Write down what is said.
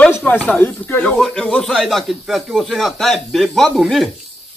Dois que vai sair, porque eu vou sair daqui de perto, que você já tá é bêbado. Vá dormir.